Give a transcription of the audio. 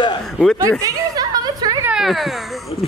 With your My finger's not on the trigger.